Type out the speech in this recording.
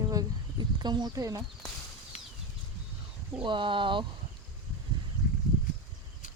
हे बघ, इतकं मोठं आहे ना. वाव.